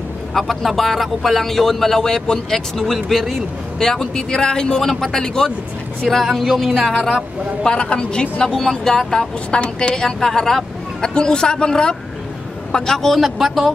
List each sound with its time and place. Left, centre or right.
0.3 s a man's voice: centre
6.0 s a man's voice: centre
7.6 s a woman's voice: centre
8.5 s a man's voice: centre
9.5 s a woman's voice: left
9.9 s a man's voice: centre